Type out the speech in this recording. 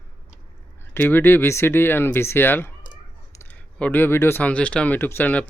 DVD, VCD and VCR, audio video sound system YouTube চ্যানেলের।